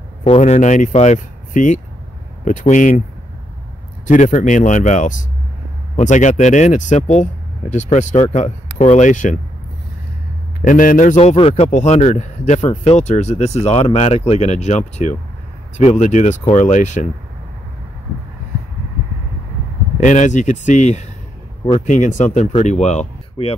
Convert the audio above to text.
495 feet between two different mainline valves. Once I got that in, it's simple. I just press start correlation. And then there's over a couple hundred different filters that this is automatically going to jump to be able to do this correlation. And as you can see, we're pinging something pretty well. We have